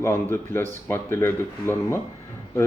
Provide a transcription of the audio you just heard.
Plastik maddelerde kullanımı.